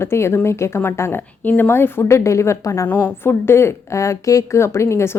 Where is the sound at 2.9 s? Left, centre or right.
Centre.